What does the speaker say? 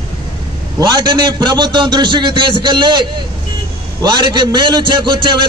వాటిని ప్రభుత్వం దృష్టికి తీసుకెళ్లి వారికి మేలు చేకూర్చే విధంగా.